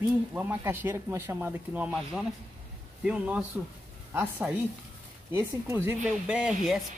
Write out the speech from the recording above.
Uma macaxeira, como é chamada aqui no Amazonas. Tem o nosso açaí. Esse inclusive é o BRS.